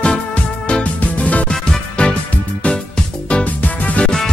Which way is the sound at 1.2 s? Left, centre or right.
Left.